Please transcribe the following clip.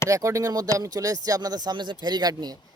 রেকর্ডিংয়ের মধ্যে আমি চলে এসেছি আপনাদের সামনে সে ফেরিঘাট নিয়ে।